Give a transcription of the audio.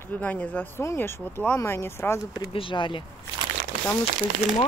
Туда не засунешь, вот ламы, они сразу прибежали. Потому что зима.